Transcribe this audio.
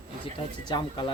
যেটা হচ্ছে জাম কালার।